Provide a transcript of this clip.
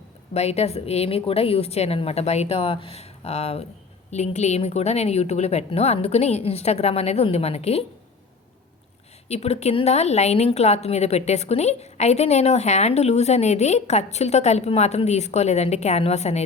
బయట ఏమీ కూడా యూస్ చేయను అనమాట. బయట లింక్లు ఏమి కూడా నేను యూట్యూబ్లో పెట్టను. అందుకని ఇన్స్టాగ్రామ్ అనేది ఉంది మనకి. ఇప్పుడు కింద లైనింగ్ క్లాత్ మీద పెట్టేసుకుని, అయితే నేను హ్యాండ్ లూజ్ అనేది ఖర్చులతో కలిపి మాత్రం తీసుకోలేదండి క్యాన్వాస్ అనేది.